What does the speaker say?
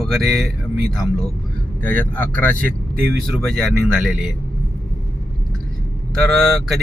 वगैरे मी थांबलो, त्याच्यात 1123 रुपयाची अर्निंग झालेली आहे. तर कधी.